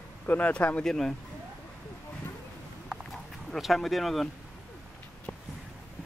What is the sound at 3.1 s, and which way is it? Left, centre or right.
Speech, centre.